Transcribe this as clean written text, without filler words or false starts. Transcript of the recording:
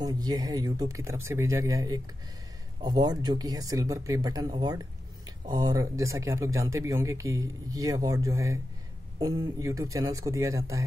ये है यूट्यूब की तरफ से भेजा गया एक अवार्ड जो कि है silver play button award. और जैसा कि आप लोग जानते भी होंगे कि ये अवार्ड जो है उन यूट्यूब चैनल्स को दिया जाता है।